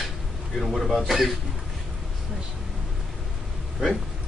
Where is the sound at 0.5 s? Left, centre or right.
Centre.